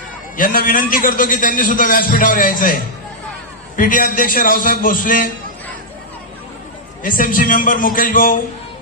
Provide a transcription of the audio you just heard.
यांना विनंती करतो की त्यांनी सुद्धा व्यासपीठावर यायचं आहे. पीटी अध्यक्ष Raosaheb Bhosale, SMC member Mukesh भाऊ.